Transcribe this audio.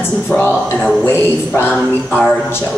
And for all and away from our children.